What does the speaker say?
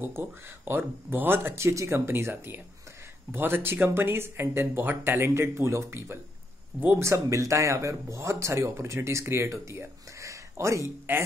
को, और बहुत अच्छी अच्छी कंपनीज आती हैं, बहुत अच्छी companies and then बहुत talented pool of people, वो सब मिलता है यहाँ पे और बहुत सारी अपॉर्चुनिटीज क्रिएट होती है। और